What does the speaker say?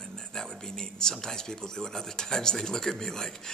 And that would be neat. And sometimes people do, and other times they look at me like,